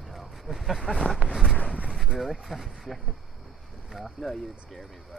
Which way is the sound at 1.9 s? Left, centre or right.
Centre.